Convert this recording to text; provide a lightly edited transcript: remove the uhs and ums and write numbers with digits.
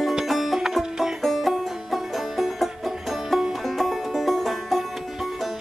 (no speech)